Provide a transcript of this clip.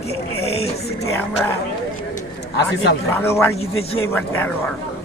এই সিটে আমরা 80 সাল 12 বার জিতেছি, এবার 13 বার।